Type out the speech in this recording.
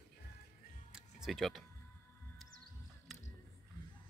Цветет.